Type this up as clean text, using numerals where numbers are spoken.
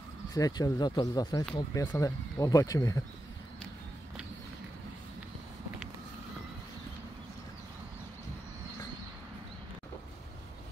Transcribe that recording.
7 anos de atualizações compensa, né? O abatimento.